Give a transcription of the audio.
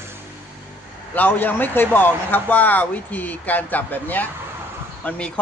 เรายังไม่เคยบอกนะครับว่าวิธีการจับแบบนี้ มันมีข้อ